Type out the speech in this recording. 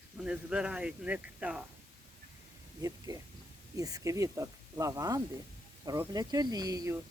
Вони збирають нектар. Дітки, із квіток лаванди роблять олію.